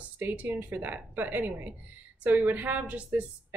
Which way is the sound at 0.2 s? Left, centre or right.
Right.